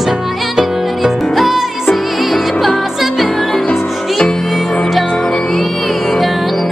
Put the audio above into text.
I see possibilities you don't even.